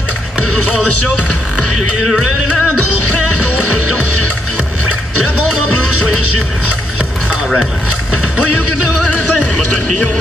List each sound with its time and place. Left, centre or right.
2.0 s music: centre
9.1 s music: left